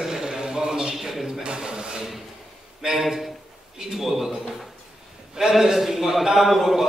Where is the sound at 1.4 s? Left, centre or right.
Right.